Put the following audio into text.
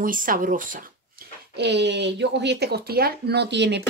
Muy sabrosa. Yo cogí este costillar, no tiene